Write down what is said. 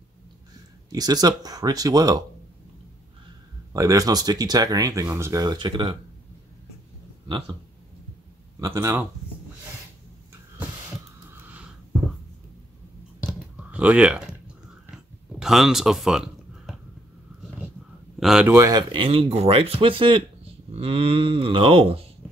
He sits up pretty well. Like, there's no sticky tack or anything on this guy. Like, check it out. Nothing. Nothing at all. So, yeah. Tons of fun. Do I have any gripes with it? No.